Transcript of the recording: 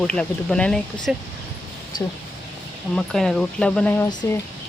રોટલા બધું બનાવી નાખ્યું છે. જો, મકાઈના રોટલા બનાવ્યા છે.